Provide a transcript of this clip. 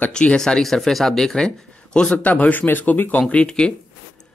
कच्ची है सारी सरफेस आप देख रहे हैं। हो सकता है भविष्य में इसको भी कंक्रीट के।